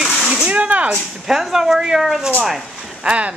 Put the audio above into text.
We don't know. It depends on where you are in the line.